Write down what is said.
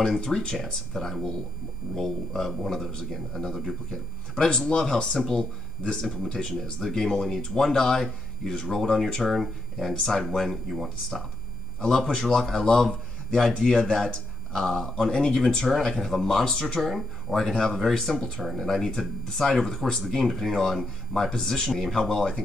In 3 chance that I will roll one of those again, another duplicate. But I just love how simple this implementation is. The game only needs one die. You just roll it on your turn and decide when you want to stop. I love Push Your Luck. I love the idea that on any given turn, I can have a monster turn or I can have a very simple turn, and I need to decide over the course of the game, depending on my position in the game, how well I think